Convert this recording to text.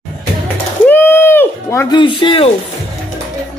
Woo! 1, 2 shields.